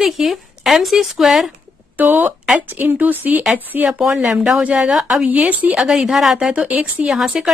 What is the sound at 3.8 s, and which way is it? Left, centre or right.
Speech, centre.